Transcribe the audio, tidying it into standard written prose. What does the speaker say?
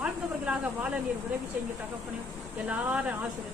வாழ்ந்தவர்களாக வாழ நீர் உதவி செய்யுங்க தகப்பனே. எல்லாரும் ஆசீர்வதிங்க.